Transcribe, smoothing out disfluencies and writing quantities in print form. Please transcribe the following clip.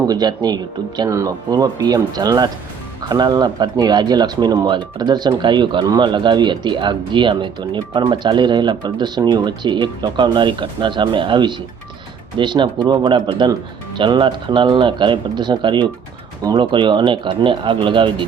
ગુજરાતની યુટ્યુબ ચેનલમાં પૂર્વ પીએમ ઝલનાથ ખનાલના પત્ની રાજ્યલક્ષ્મીનું મોત, પ્રદર્શનકારીઓ ઘરમાં લગાવી હતી આગ. જી હા મિત્રો, નેપાળમાં ચાલી રહેલા પ્રદર્શનીઓ વચ્ચે એક ચોંકાવનારી ઘટના સામે આવી છે. દેશના પૂર્વ વડાપ્રધાન ઝલનાથ ખનાલના ઘરે પ્રદર્શનકારીઓ હુમલો કર્યો અને ઘરને આગ લગાવી દીધી.